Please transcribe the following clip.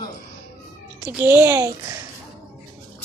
Tiga.